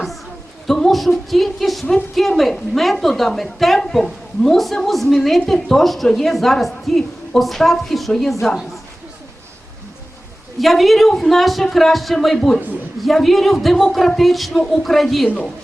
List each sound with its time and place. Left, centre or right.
0.7 s a woman's voice: centre
10.6 s a woman's voice: centre